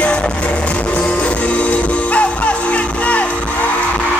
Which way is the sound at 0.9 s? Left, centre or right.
Left.